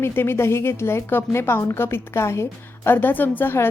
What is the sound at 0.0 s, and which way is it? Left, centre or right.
A woman's voice, left.